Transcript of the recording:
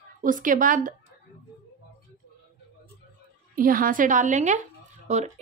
उसके बाद यहाँ से डाल लेंगे और।